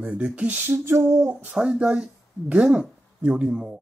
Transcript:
歴史上最大限よりも。